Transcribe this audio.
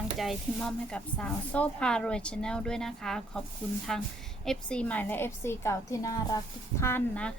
ใจที่มอบให้กับสาวโซ่พารวย Channel ด้วยนะคะ ขอบคุณทาง FC ใหม่และ FC เก่าที่น่ารักทุกท่านนะ